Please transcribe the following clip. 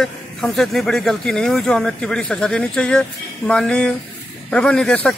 हमसे इतनी बड़ी गलती नहीं हुई जो हमें इतनी बड़ी सजा देनी चाहिए। माननीय प्रबंध निदेशक।